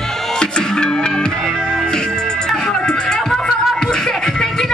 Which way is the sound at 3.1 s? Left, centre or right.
Centre.